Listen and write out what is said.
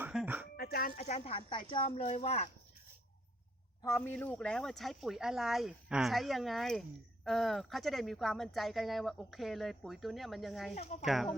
อาจารย์ถามไต่จอมเลยว่า พอมีลูกแล้วว่าใช้ปุ๋ยอะไร ใช้ยังไง เออเขาจะได้มีความมั่นใจกันไงว่าโอเคเลยปุ๋ยตัวเนี้ยมันยังไง ครับ